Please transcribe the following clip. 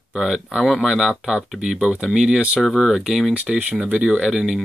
But I want my laptop to be both a media server, a gaming station, a video editing